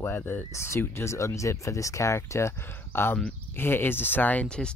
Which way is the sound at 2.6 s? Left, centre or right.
Left.